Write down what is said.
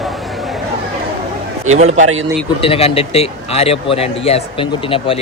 ഇവൾ പറയുന്നു ഈ കുട്ടിനെ കണ്ടിട്ട് ആരോ പോലെ ഉണ്ട്. യെസ്, പെൺകുട്ടിനെ പോലെ.